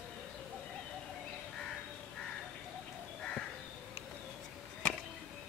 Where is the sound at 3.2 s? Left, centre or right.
Centre.